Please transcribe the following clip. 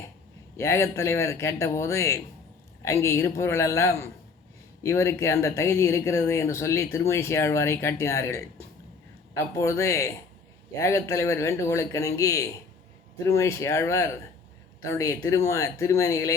யாகத் தலைவர் கேட்டபோது அங்கே இருப்பவர்களெல்லாம் இவருக்கு அந்த தகுதி இருக்கிறது என்று சொல்லி திருமழிசை ஆழ்வாரை காட்டினார்கள். அப்பொழுது யாகத் தலைவர் வேண்டுகோளுக்கிணங்கி திருமழிசை ஆழ்வார் தன்னுடைய திருமேனிகளை